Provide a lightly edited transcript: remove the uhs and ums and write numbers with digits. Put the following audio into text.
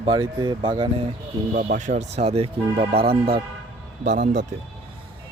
বাড়িতে, বাগানে কিংবা বাসার ছাদে কিংবা বারান্দাতে।